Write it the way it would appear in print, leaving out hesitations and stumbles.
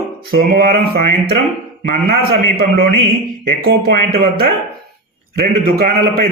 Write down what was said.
సోమవారం సాయంత్రం మన్నార్ సమీపంలోని ఎకో పాయింట్ వద్ద రెండు దుకాణాలపై.